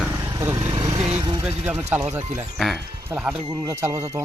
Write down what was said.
কথা বলছি, এই যে এই গরুটা যদি আপনার চাল ভাজা খিলায়, তাহলে হাটের গরুগুলো চাল ভাজা তখন।